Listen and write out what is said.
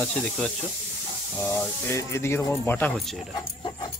আছে দেখতে পাচ্ছ। আর এদিকে তোমার বাটা হচ্ছে এটা।